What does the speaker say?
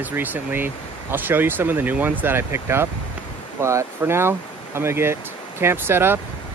Recently. I'll show you some of the new ones that I picked up, but for now, I'm gonna get camp set up.